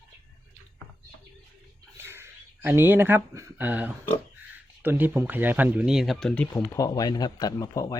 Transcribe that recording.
อันนี้นะครับ ต้นที่ผมขยายพันธุ์อยู่นี่นะครับต้นที่ผมเพาะไว้นะครับ ตัดมาเพาะไว้